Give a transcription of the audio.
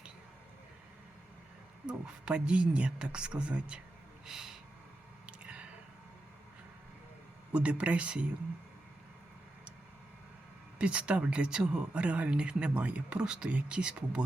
Ну, впадіння, так сказати, у депресію. Підстав для цього реальних немає, просто якісь побоювання.